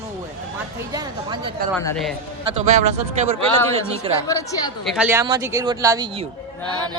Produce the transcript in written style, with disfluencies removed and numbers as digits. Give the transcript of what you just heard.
હોય તો 5 થઈ જાય ને તો 5 જ કરવાના રહે. આ તો ભાઈ આપણા સબસ્ક્રાઈબર પહેલેથી જ નીકળ્યા કે ખાલી આમાંથી કર્યું એટલે આવી ગયું.